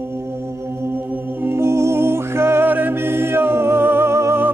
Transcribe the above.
Mujer mía.